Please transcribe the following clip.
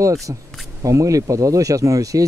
Помыли под водой. Сейчас мы его съездим.